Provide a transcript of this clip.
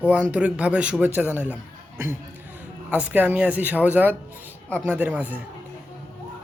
ও আন্তরিকভাবে শুভেচ্ছা জানালাম। আজকে আমি আছি শাহজাদ আপনাদের মাঝে।